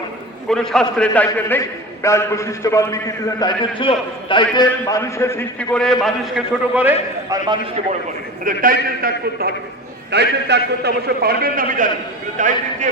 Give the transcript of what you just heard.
কোন শাস্ত্রে টাইটেল নেই। ব্যাস বশিষ্ঠ বাল্মীকি টাইটেল ছিল। টাইটেল মানুষের সৃষ্টি করে মানুষকে ছোট করে আর মানুষকে বড় করে। টাইটেল ত্যাগ করতে হবে। টাইটেল ত্যাগ করতে অবশ্য পারবেন না আমি জানি, কিন্তু টাইটেল দিয়ে।